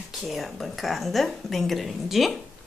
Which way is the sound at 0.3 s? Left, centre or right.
Centre.